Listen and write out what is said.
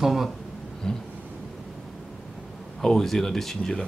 How old is it, this chinchilla?